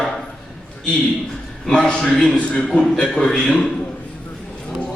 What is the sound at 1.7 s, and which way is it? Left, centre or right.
A man's voice, centre.